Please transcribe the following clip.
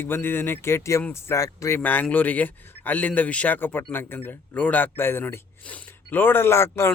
ಈಗ ಬಂದಿದ್ದೇನೆ KTM factory ಮ್ಯಾಂಗ್ಳೂರಿಗೆ. ಅಲ್ಲಿಂದ ವಿಶಾಖಪಟ್ಟಣಕ್ಕೆ ಅಂದರೆ ಲೋಡ್ ಆಗ್ತಾ ಇದೆ ನೋಡಿ. ಲೋಡೆಲ್ಲ ಆಗ್ತಾ.